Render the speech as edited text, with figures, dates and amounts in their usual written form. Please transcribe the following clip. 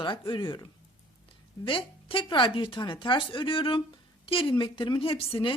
Olarak örüyorum. Ve tekrar bir tane ters örüyorum. Diğer ilmeklerimin hepsini.